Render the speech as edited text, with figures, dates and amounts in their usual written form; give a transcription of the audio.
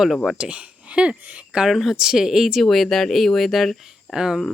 বটে। হ্যাঁ, কারণ হচ্ছে এই যে ওয়েদার, এই ওয়েদার।